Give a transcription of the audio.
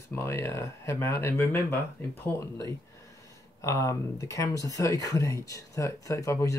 My head mount, and remember, importantly, the cameras are 30 quid each, 35 quid.